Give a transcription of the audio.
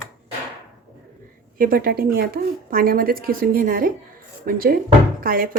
हे बटाटे मी आता पाण्यामध्येच खिसून घेणार आहे, म्हणजे काळे.